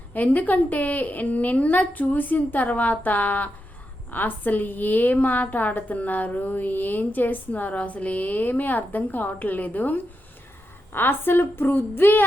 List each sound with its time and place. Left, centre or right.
0.1 s a woman's voice: left